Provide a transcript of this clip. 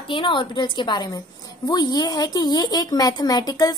आती है ना ऑर्बिटल्स के बारे में, वो ये है कि ये एक मैथमेटिकल।